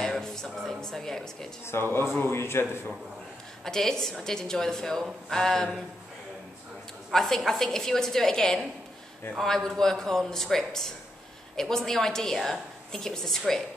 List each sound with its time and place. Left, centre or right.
0.0 s speech: centre
1.7 s a man's voice: left
3.6 s a woman's voice: centre
7.1 s a woman's voice: centre